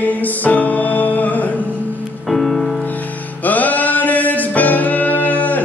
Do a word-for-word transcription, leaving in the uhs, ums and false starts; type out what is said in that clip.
Sun, and it's